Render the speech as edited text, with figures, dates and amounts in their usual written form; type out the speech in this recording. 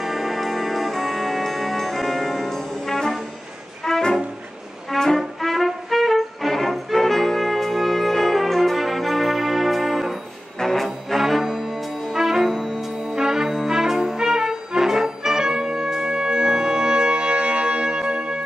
(no speech)